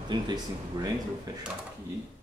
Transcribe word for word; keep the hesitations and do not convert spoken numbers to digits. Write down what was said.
trinta e cinco grains, vou fechar aqui.